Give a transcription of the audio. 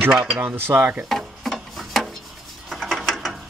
Drop it on the socket.